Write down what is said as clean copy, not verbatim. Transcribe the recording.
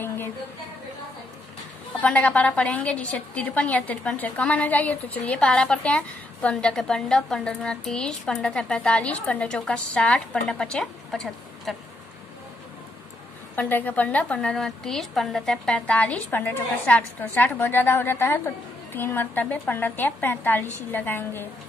और 15 का पहाड़ा पढ़ेंगे जिसे 53 या 53 से कम आना चाहिए। तो चलिए पहाड़ा पढ़ते हैं। 15 के 15, 15 दूना 30, 15 ते 45, 15 चौका 60, 15 पचे 75। 15 के 15, 15 दूना 30, 15 ते 45, 15 चौका 60। तो 60 बहुत ज़्यादा हो जाता है तो 3 मरतबे 15 ते 45 ही लगाएंगे।